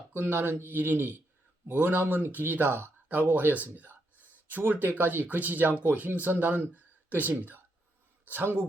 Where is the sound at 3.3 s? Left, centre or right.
Right.